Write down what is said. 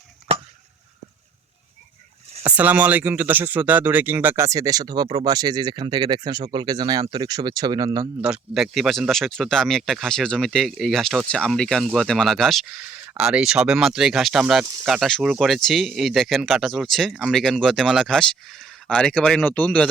আসসালামু আলাইকুম প্রিয় দর্শক শ্রোতা, দূরে কিংবা কাছে, দেশ অথবা প্রবাসে যে যেখান থেকে দেখছেন সকলকে জানাই আন্তরিক শুভেচ্ছা অভিনন্দন। দেখতেই পাচ্ছেন দর্শক শ্রোতা, আমি একটা ঘাসের জমিতে, এই ঘাসটা হচ্ছে আমেরিকান গুয়াতেমালা ঘাস। আর এই সবে মাত্র এই ঘাসটা আমরা কাটা শুরু করেছি। এই দেখেন কাটা চলছে আমেরিকান গুয়াতেমালা ঘাস, আর একেবারে নতুন।